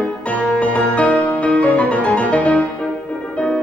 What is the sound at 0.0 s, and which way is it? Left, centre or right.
Music, left.